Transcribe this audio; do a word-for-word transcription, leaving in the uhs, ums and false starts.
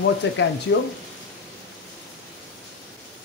What's a calcium?